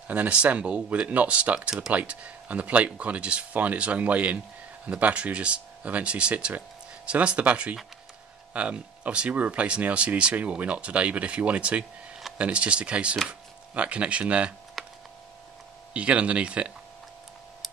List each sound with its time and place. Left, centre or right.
0.1 s speech: right
14.8 s computer keyboard: centre
15.9 s speech: right